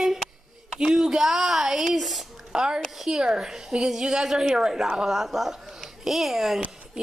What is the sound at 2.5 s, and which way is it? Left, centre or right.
Speech, centre.